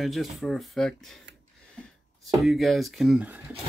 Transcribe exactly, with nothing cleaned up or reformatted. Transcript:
Just for effect, so you guys can.